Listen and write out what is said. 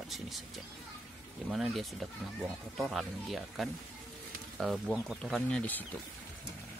Sini saja. Dimana dia sudah pernah buang kotoran, dia akan buang kotorannya di situ. Nah,